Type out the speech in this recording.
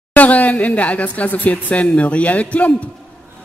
In der Altersklasse 14 Muriel Klump.